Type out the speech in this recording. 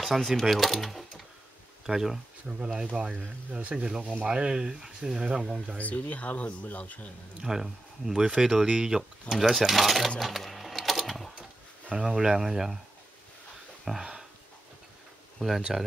新鮮皮好啲。繼續啦。上個禮拜嘅，星期六我買先喺香港仔。少啲餡佢唔會流出嚟。係咯，唔會飛到啲肉，唔使成日抹。係咯，好靚啊又，啊，好靚仔。